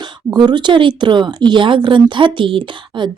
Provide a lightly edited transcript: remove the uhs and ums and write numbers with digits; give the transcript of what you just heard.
गुरुचरित्र या ग्रंथातील.